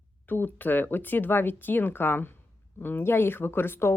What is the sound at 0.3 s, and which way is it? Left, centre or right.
Speech, left.